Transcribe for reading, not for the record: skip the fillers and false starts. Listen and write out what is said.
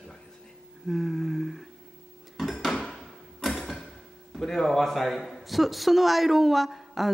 るわけですね。これは和裁。そのアイロンは。